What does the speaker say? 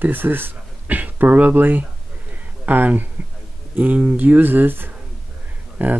This is probably an unused.